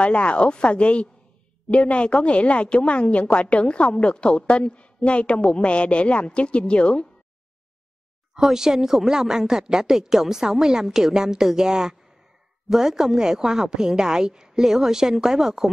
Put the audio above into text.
Gọi là oophagy. Điều này có nghĩa là chúng ăn những quả trứng không được thụ tinh ngay trong bụng mẹ để làm chất dinh dưỡng. Hồi sinh khủng long ăn thịt đã tuyệt chủng 65 triệu năm từ gà. Với công nghệ khoa học hiện đại, liệu hồi sinh quái vật khủng